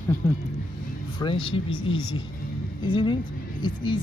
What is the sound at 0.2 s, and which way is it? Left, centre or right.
Speech, centre.